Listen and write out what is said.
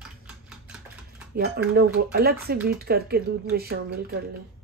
या अंडों को अलग से बीट करके दूध में शामिल कर लें।